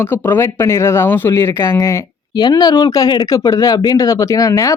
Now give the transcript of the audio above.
நமக்கு ப்ரொவைட் பண்ணிடுறதாகவும் சொல்லியிருக்காங்க. என்ன ரோலுக்காக எடுக்கப்படுது அப்படின்றத பார்த்தீங்கன்னா,